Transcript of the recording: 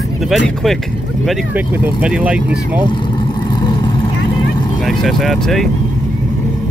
They're very quick with them, very light and small. Nice SRT.